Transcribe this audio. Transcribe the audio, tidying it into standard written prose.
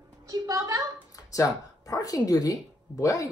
Chief Belleville? 자, parking duty 뭐야?